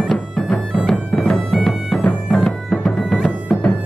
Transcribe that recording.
(no speech)